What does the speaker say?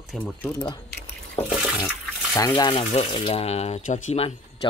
Thêm một chút nữa. Đấy. Sáng ra là vợ là cho chim ăn.